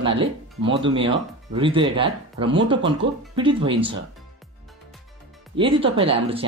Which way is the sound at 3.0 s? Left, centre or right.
Right.